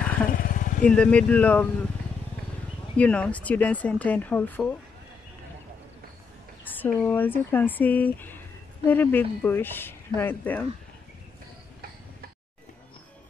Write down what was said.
In the middle of, you know, student center and hall 4. So as you can see, very big bush right there.